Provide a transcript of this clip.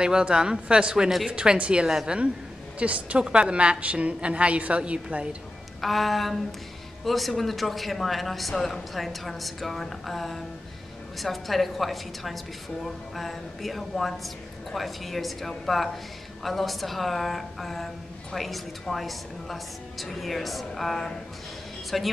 Well done. First win of 2011. Just talk about the match and how you felt you played. Well, obviously when the draw came out and I saw that I'm playing Tanasugarn, so I've played her quite a few times before. Beat her once quite a few years ago, but I lost to her quite easily twice in the last 2 years. So I knew